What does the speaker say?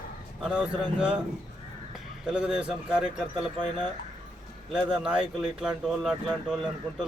అనవసరంగా తెలుగుదేశం కార్యకర్తల పైన లేదా నాయకులు ఇట్లాంటి వాళ్ళు అట్లాంటి వాళ్ళు అనుకుంటూ.